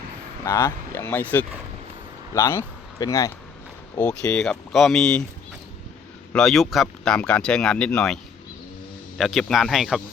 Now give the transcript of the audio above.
หนายังไม่สึก หลังเป็นไง โอเคครับ ก็มี รอยยุบครับตามการใช้งานนิดหน่อย เดี๋ยวเก็บงานให้ครับ